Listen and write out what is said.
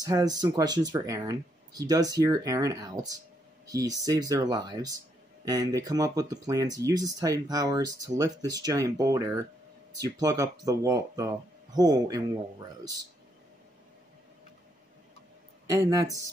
Has some questions for Eren. He does hear Eren out. He saves their lives, and they come up with the plan to use his Titan powers to lift this giant boulder to plug up the hole in Wall Rose. And that's